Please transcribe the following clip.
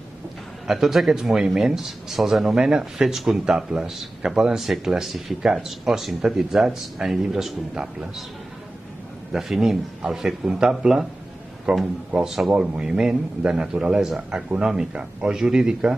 A tots aquests moviments se'ls anomena fets comptables, que poden ser classificats o sintetitzats en llibres comptables. Definim el fet comptable com qualsevol moviment de naturalesa econòmica o jurídica.